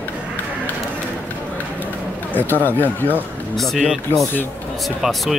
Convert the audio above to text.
E tëra vjen kjo, nga kjo klasë. Si pasojë.